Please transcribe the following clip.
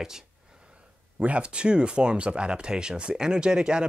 We have two forms of adaptations, the energetic